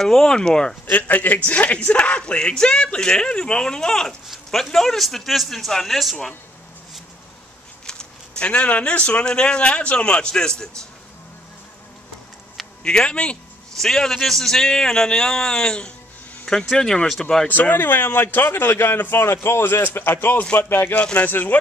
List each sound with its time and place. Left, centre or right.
0.0 s a man's voice: centre
0.9 s a man's voice: left; by 6.1 s centre
7.8 s a sound: centre
9.2 s speech: centre
12.8 s a man's voice: centre
13.7 s a man's voice: centre
17.5 s a man's voice: left
20.9 s speech: left
21.2 s speech: left